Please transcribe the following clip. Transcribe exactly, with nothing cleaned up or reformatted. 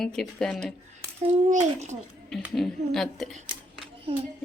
ಕಿತ್ತಾನೆ. ಹ್ಞೂ ಅತ್ತೆ.